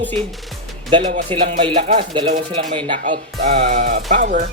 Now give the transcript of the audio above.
Dalawa silang may lakas, dalawa silang may knockout power.